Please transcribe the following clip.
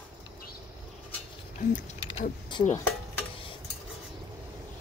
吃了。